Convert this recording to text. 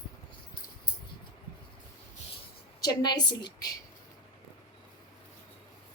Chennai silk.